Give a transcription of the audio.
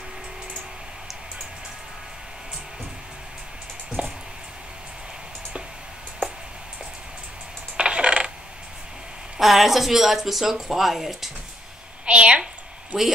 I just realized we're so quiet. I am? We